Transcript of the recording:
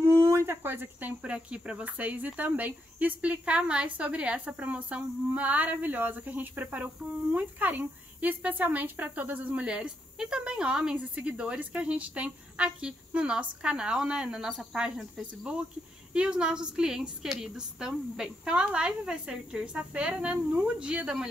Muita coisa que tem por aqui para vocês e também explicar mais sobre essa promoção maravilhosa que a gente preparou com muito carinho e especialmente para todas as mulheres e também homens e seguidores que a gente tem aqui no nosso canal, né, na nossa página do Facebook e os nossos clientes queridos também. Então a live vai ser terça-feira, né, no Dia da Mulher.